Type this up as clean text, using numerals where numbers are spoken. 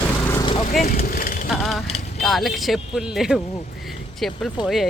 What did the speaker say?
Okay, కాళ్ళకి చెప్పులు లేవు, చెప్పులు పోయాయి.